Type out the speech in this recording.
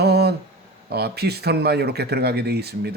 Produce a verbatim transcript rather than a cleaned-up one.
어, 피스톤만 이렇게 들어가게 되어 있습니다.